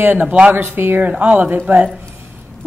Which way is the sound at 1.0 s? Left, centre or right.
Right.